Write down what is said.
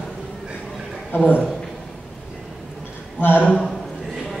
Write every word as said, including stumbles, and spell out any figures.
अब उहाँहरू।